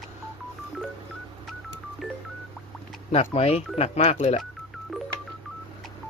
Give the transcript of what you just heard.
หนักไหมหนักมากเลยแหละ